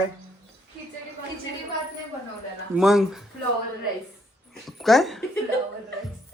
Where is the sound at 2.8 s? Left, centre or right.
Centre.